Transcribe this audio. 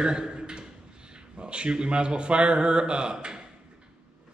Well, shoot, we might as well fire her up.